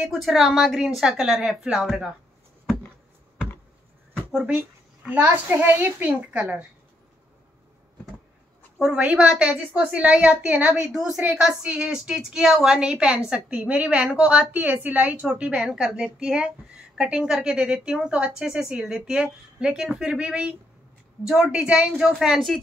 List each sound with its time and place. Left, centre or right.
0.0 s a woman's voice: centre
4.3 s speech: centre
4.6 s a child's voice: centre
8.7 s a woman's voice: centre